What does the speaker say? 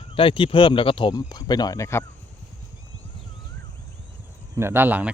ได้ที่เพิ่มแล้วก็ถมไปหน่อยนะครับ เนี่ยด้านหลังนะ